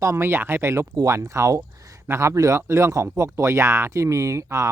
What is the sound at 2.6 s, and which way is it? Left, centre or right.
Speech, right.